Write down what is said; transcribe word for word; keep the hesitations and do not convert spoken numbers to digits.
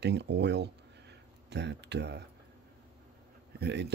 Oil that uh, it